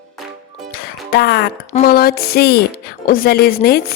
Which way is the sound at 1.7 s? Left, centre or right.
Left.